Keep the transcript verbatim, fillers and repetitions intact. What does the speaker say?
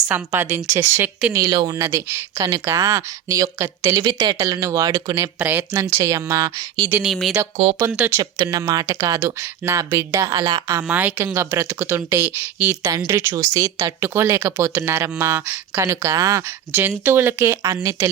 సంపాదించే శక్తి నీలో ఉన్నది. కనుక నీ యొక్క తెలివితేటలను వాడుకునే ప్రయత్నం చేయమ్మా. ఇది నీ మీద కోపంతో చెప్తున్న మాట కాదు. నా బిడ్డ అలా అమాయకంగా బ్రతుకుతుంటే ఈ తండ్రి చూసి తట్టుకోలేకపోతున్నారమ్మా. కనుక జంతువులకే అన్ని తెలి.